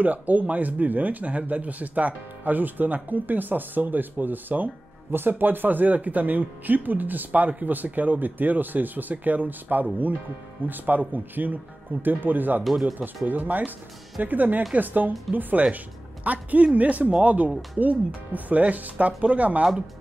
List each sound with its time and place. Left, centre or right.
0.0 s speech: right